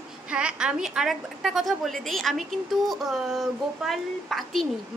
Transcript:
হ্যাঁ, আমি আর একটা কথা বলে দিই, আমি কিন্তু গোপাল পাতিনি।